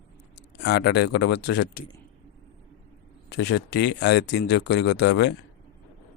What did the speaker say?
8 8 কত হবে? 64। 64 আর 3 যোগ করি কত হবে?